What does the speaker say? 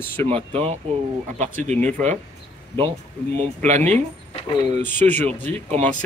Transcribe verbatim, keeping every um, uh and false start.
Ce matin, au, à partir de neuf heures. Donc, mon planning, euh, ce jeudi commençait.